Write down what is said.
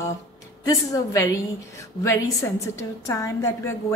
This is a very, very sensitive time that we are going.